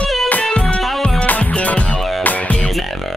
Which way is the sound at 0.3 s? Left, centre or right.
Left.